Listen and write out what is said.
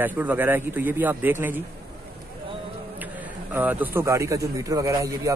Dashboard वगैरह की, तो ये भी आप देख लें जी। दोस्तों गाड़ी का जो मीटर वगैरह है ये भी आप।